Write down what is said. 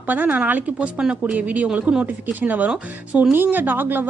அப்போ தான் நான் நாளைக்கு போஸ்ட் பண்ணக்கூடிய வீடியோ உங்களுக்கு நோட்டிஃபிகேஷனில் வரும். ஸோ நீங்கள் டாக் லவர்.